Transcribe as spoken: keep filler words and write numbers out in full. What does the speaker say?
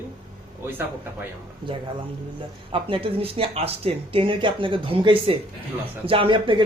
ওই সাপোর্টটা পাই আমরা। যাক, আলহামদুলিল্লাহ। আপনি একটা জিনিস নিয়ে আসছেন, ট্রেনার কি আপনাকে ধমকাইছে না স্যার। যে আমি আপনাকে?